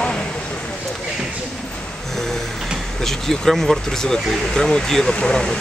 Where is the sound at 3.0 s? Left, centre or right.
Centre.